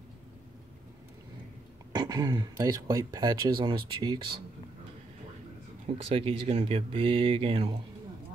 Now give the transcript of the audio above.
Nice white patches on his cheeks. Looks like he's going to be a big animal.